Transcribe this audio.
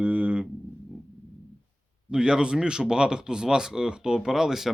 Ну, я розумію, що багато хто з вас, хто опиралися.